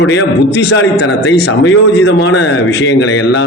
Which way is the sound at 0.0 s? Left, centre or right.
Left.